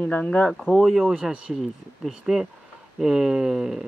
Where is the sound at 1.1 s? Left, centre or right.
Centre.